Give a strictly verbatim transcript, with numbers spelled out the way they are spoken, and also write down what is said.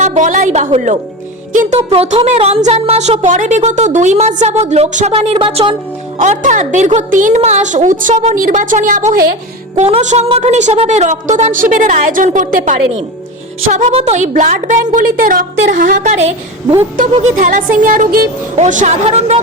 বলাই বাহুল্য। কিন্তু প্রথমে রমজান মাস ও পরে বিগত দুই মাস যাবৎ লোকসভা নির্বাচন, অর্থাৎ দীর্ঘ তিন মাস উৎসব ও নির্বাচনী আবহে কোনো সংগঠনই সেভাবে রক্তদান শিবিরের আয়োজন করতে পারেনি। স্বভাবতই ব্লাড ব্যাংকগুলিতে রক্তের হাহাকারে ভুক্তভোগী থ্যালাসেমিয়া রোগী ও সাধারণ।